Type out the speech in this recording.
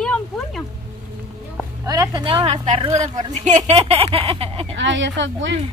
Un puño. Ahora tenemos hasta ruda por ti. Ay, eso es bueno.